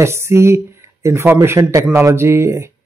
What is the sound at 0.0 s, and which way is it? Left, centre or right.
Speech, right.